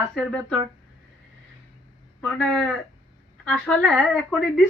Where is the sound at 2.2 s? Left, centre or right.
Centre.